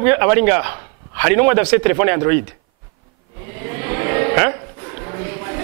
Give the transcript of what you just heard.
Abari ngaha, hari n'umwe adafise telefone ya Android? Eh?